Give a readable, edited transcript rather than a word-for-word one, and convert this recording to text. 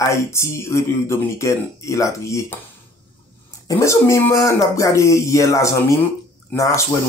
Ayiti, Repiblik Dominikèn, elatriye. Ebyen zanmi m, n ap gade yè la zanmi m, nan aswè nou.